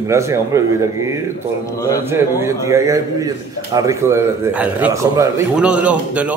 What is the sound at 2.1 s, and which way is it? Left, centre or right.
A man's voice, centre.